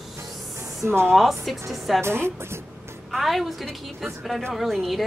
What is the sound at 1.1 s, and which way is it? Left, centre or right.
Speech, centre.